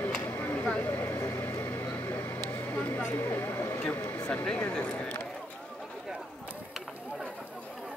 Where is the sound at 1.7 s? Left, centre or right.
Left.